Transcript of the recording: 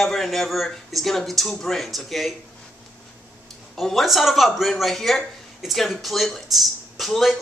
And ever, it's gonna be two brains, okay? On one side of our brain right here, it's gonna be platelets.